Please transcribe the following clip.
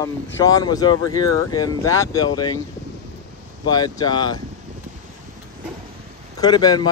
Sean was over here in that building, but could have been